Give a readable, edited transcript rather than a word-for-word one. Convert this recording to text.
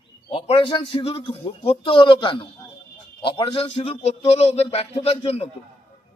Operation সিঁদুর করতে হলো কেন? অপারেশন সিঁদুর করতে হলো ওদের ব্যর্থতার জন্য তো।